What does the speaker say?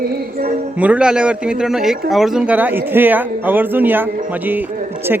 मुरुडला आल्यावरती मित्रांनो एक आवर्जून करा, इथे या, आवर्जून या. माझी इच्छा.